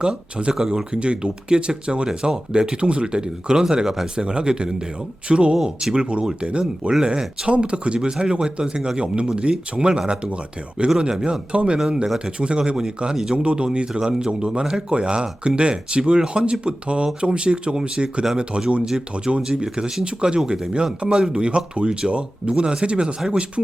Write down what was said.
전세 가격을 굉장히 높게 책정을 해서 내 뒤통수를 때리는 그런 사례가 발생을 하게 되는데요. 주로 집을 보러 올 때는 원래 처음부터 그 집을 살려고 했던 생각이 없는 분들이 정말 많았던 것 같아요. 왜 그러냐면 처음에는 내가 대충 생각해보니까 한 이 정도 돈이 들어가는 정도만 할 거야. 근데 집을 헌집부터 조금씩 조금씩 그 다음에 더 좋은 집, 더 좋은 집 이렇게 해서 신축까지 오게 되면 한마디로 눈이 확 돌죠. 누구나 새 집에서 살고 싶은